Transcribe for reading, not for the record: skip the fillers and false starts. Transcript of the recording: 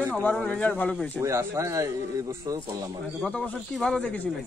Overall result ভালো পেয়েছে। ওই আশায় এই বছর করলাম আর কি। গত বছর কি ভালো দেখেছিলেন?